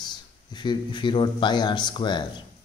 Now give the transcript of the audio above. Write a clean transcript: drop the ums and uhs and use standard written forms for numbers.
If you wrote pi r square.